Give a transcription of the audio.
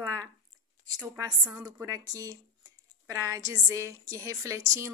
Olá, estou passando por aqui para dizer que refletindo.